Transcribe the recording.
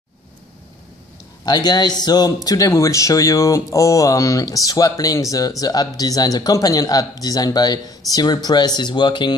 Hi guys, so today we will show you how SwapLink, the app design, the companion app designed by Cyril Press, is working.